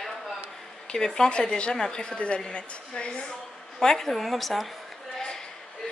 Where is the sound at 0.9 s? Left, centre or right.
Centre.